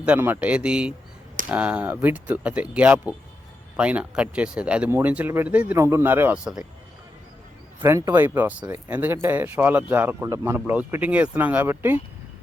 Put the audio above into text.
అనమాట. ఏది విడ్త్ అదే గ్యాప్ పైన కట్ చేసేది, అది 3 ఇంచులు పెడితే ఇది 2.5 వస్తుంది, ఫ్రంట్ వైపే వస్తుంది. ఎందుకంటే షోల్డర్ జారకుండా మన బ్లౌజ్ ఫిట్టింగ్ వేస్తున్నాం కాబట్టి.